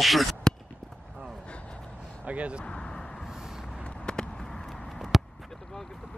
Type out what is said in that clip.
Oh. Okay, just get the ball, get the ball.